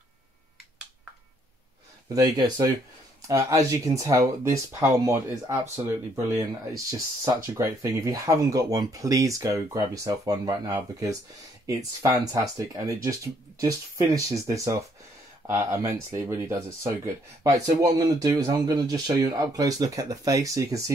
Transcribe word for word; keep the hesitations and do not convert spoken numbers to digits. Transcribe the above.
But there you go. So uh, as you can tell, this power mod is absolutely brilliant. It's just such a great thing. If you haven't got one, please go grab yourself one right now, because it's fantastic and it just, just finishes this off uh, immensely. It really does. It's so good. Right, so what I'm gonna do is I'm gonna just show you an up-close look at the face so you can see.